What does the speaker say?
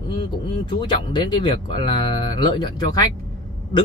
Cũng chú trọng đến cái việc gọi là lợi nhuận cho khách. Đứng.